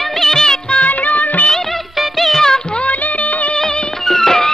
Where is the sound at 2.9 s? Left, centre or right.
Left.